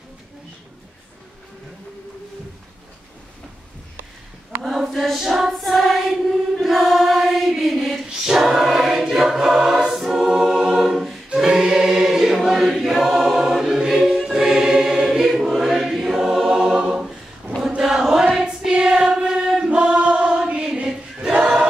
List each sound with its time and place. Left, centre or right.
4.6 s choir: centre